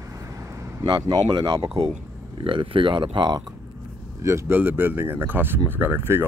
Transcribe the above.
Not normal in Abaco. You got to figure out how to park. You just build a building and the customers got to figure